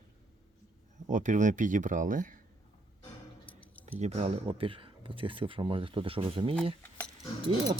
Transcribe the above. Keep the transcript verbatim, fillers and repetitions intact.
Опір вони підібрали. Підібрали опір по цих цифрам, може, хто що розуміє. І